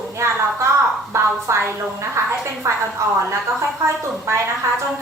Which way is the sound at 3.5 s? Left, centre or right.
Right.